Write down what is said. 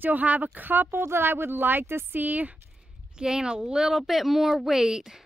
Still have a couple that I would like to see gain a little bit more weight.